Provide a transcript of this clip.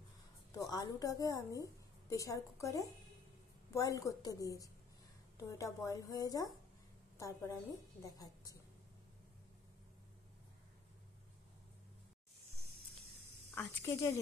তো আলুটাকে আমি প্রেশার কুকারে বয়েল করতে দিয়েছি। তো এটা বয়েল হয়ে যাক, তারপর আমি দেখাচ্ছি। আজকে যে